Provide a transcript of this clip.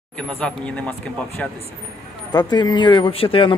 Назад, мені нема з ким пообщатися. Та ти мені, вообще-то я на.